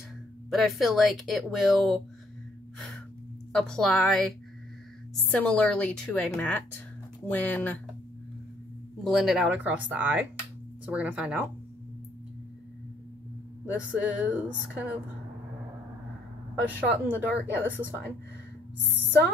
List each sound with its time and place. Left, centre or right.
0.5 s a woman's voice: centre
3.5 s a woman's voice: centre
9.0 s a woman's voice: centre
13.7 s a woman's voice: centre
16.6 s speech: centre